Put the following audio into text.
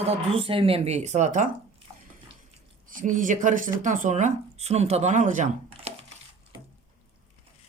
Tuzu sevmeyen bir salata. Şimdi iyice karıştırdıktan sonra sunum tabağına alacağım.